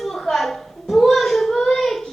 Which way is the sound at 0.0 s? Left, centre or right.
Centre.